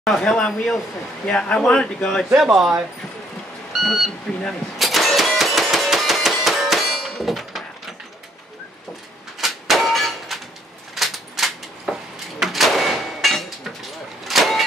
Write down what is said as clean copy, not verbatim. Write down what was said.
Oh, Hell on Wheels. Yeah, I wanted to go. It's Stand by. Supposed to be pretty nice.